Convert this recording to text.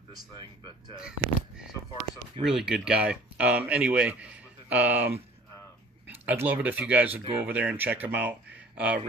This thing, but so far so good. Really good guy. Anyway, I'd love it if you guys would go over there and check him out.